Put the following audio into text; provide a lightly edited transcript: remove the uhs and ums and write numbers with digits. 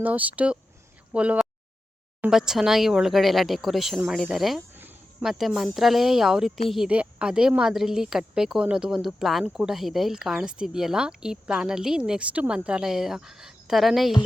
ಅನ್ನೋಷ್ಟು ಒಲವು. ತುಂಬ ಚೆನ್ನಾಗಿ ಒಳಗಡೆ ಎಲ್ಲ ಡೆಕೋರೇಷನ್ ಮಾಡಿದ್ದಾರೆ. ಮತ್ತು ಮಂತ್ರಾಲಯ ಯಾವ ರೀತಿ ಇದೆ ಅದೇ ಮಾದರಿಲಿ ಕಟ್ಟಬೇಕು ಅನ್ನೋದು ಒಂದು ಪ್ಲ್ಯಾನ್ ಕೂಡ ಇದೆ. ಇಲ್ಲಿ ಕಾಣಿಸ್ತಿದೆಯಲ್ಲ, ಈ ಪ್ಲ್ಯಾನಲ್ಲಿ ನೆಕ್ಸ್ಟ್ ಮಂತ್ರಾಲಯ ಥರನೇ ಇಲ್ಲಿ.